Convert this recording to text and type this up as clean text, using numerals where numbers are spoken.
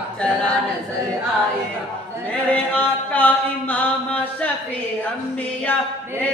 चेहरा नजर आएगा। मेरे आका इमाम शफी अंबिया।